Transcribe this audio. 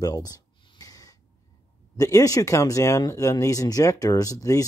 Builds. The issue comes in then these injectors. These